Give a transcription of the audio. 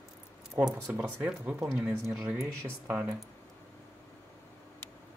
Корпус и браслет выполнены из нержавеющей стали.